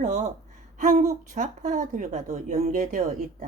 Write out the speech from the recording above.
한국 좌파들과도 연계되어 있다.